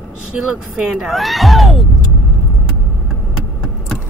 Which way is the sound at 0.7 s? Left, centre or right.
Centre.